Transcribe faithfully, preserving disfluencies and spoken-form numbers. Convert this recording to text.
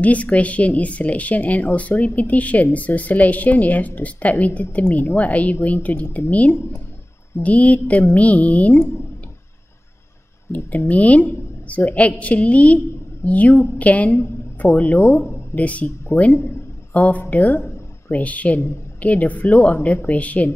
This question is selection and also repetition. So selection, you have to start with determine. What are you going to determine? Determine. Determine. So actually you can follow the sequence of the question. Okay, the flow of the question.